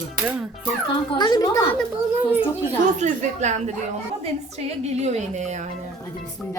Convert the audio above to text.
Değil mi? Sostan kaçtım ama sos çok güzel. Sos lezzetlendiriyor onu. Ama deniz çayı geliyor yine yani. Hadi bismillah.